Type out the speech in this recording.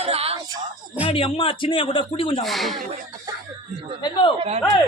முன்னாடி அம்மா சின்ன கூட குடி கொஞ்சம். ஏய்.